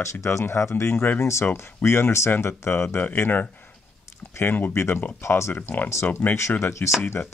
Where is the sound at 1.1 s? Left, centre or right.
Left.